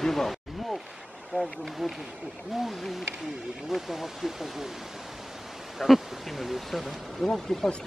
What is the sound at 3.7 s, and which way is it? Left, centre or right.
Speech, centre.